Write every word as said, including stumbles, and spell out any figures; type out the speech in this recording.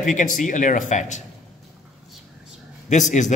We can see a layer of fat. This is the